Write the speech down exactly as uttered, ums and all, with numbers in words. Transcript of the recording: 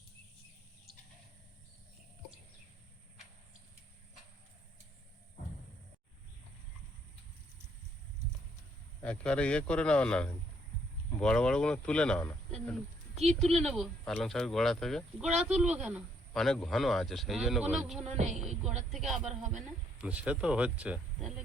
একেবারে ইয়ে করে নাও না, বড় বড়গুলো তুলে নাও না। কি তুলে নেবো? পালং শাকের গোড়া থেকে। গোড়া তুলবো কেন? অনেক ঘন আছে সেই জন্য বলছি। কোনো ঘন নেই, ওই গোড়ার থেকে আবার হবে না। সে তো হচ্ছে। তাহলে।